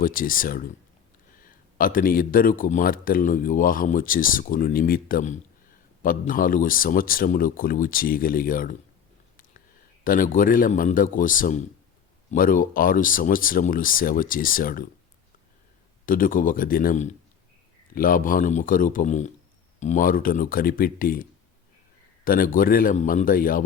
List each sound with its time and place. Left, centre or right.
0.0 s speech: left
10.0 s speech: left
16.0 s speech: left